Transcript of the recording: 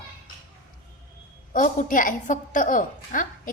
अ कुठे आहे? फक्त अ. हां.